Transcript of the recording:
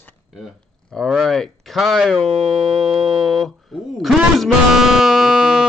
Yeah. All right, Kyle Kuzma.